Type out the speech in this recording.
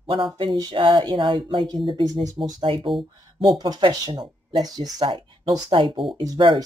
When I finish, you know, making the business more stable, more professional, let's just say. Not stable, is very